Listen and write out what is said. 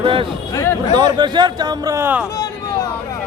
দরবেশের চামড়া।